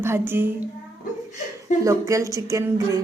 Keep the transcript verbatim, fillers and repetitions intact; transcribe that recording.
ভাজি, local chicken gravy.